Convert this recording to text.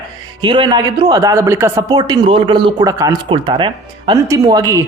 Heroine ಆಗಿದ್ರು, ಅದಾದ ಬಳಿಕ ಸಪೋರ್ಟಿಂಗ್ ರೋಲ್ಗಳಲ್ಲೂ ಕೂಡ ಕಾಣಿಸ್ಕೊಳ್ತಾರೆ. ಅಂತಿಮವಾಗಿ